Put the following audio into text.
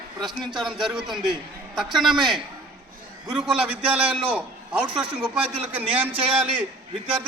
ప్రశ్నించడం జరుగుతుంది. తక్షణమే గురుకుల విద్యాలయాల్లో అవుట్సోర్సింగ్ ఉపాధ్యాయులకు న్యాయం చేయాలి. విద్యార్థులు.